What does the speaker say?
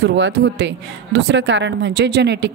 सुरुवात होते. दुसरं कारण म्हणजे जेनेटिक.